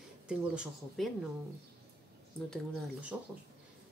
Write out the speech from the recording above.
Tengo los ojos bien, no tengo nada en los ojos.